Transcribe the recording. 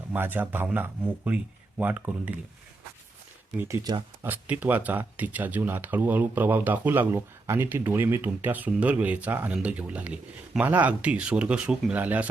माझ्या भावना मोकळी वाट करून दिली. मी तिच्या अस्तित्वाचा तिच्या जीवनात हळूहळू प्रभाव दाखवू लागलो आणि ती डोळे मिटून त्या सुंदर वेळेचा आनंद घेऊ लागली. मला अगदी स्वर्गसुख मिळाल्यासारखे.